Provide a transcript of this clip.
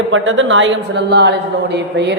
பட்டது நாயகம் ஸல்லல்லாஹு அலைஹி வஸல்லம் பெயர்.